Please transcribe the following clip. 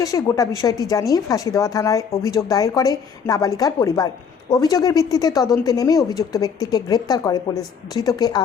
শেষে গোটা বিষয়টি জানিয়ে ফাঁসিদেওয়া থানায় অভিযোগ দায়ের করে নাবালিকার পরিবার। অভিযোগের ভিত্তিতে তদন্তে নেমে অভিযুক্ত ব্যক্তিকে গ্রেপ্তার করে পুলিশ। ধৃতকে।